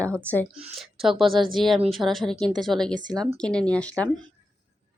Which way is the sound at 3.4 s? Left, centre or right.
Centre.